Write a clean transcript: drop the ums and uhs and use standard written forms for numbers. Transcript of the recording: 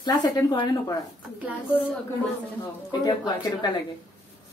Class attend কৰা নে নকৰা? ক্লাছ। এতিয়া কোৱা, কেনেকুৱা লাগে?